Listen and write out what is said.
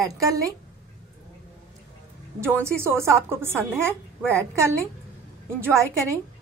Add कर लें। Zone सी sauce आपको पसंद है वो ऐड कर लें। इंजॉय करें।